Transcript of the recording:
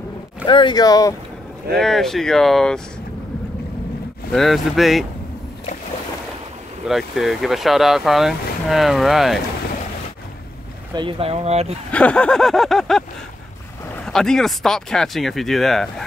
There you go. There she goes. There's the bait. Would like to give a shout out, Carlin? All right. Should I use my own rod? I think you're gonna stop catching if you do that.